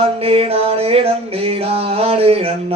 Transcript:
நன்னே நானே நன்னே நானே.